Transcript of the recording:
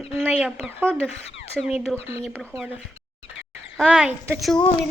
не я проходив, це мій друг мені проходив. Ай, та чого він?